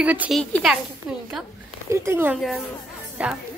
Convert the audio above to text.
이거 제 이기지 않겠습니까? 1등이 연결하는 거. 자.